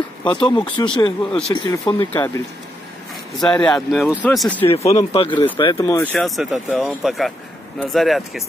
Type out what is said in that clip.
Потом у Ксюши еще телефонный кабель. Зарядное устройство с телефоном погрыз. Поэтому сейчас он пока на зарядке.